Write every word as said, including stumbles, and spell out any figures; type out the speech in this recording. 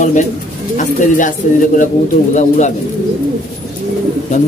করবেন, আস্তে ধীরে আস্তে ধীরে করে কবুতরগুলো উড়াবেন।